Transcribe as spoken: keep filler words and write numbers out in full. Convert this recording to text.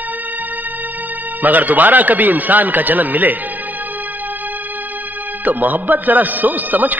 मगर दोबारा कभी इंसान का जन्म मिले तो मोहब्बत जरा सोच समझ।